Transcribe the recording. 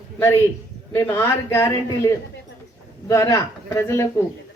మరి మేము 6 గ్యారంటీల ద్వారా ప్రజలకు.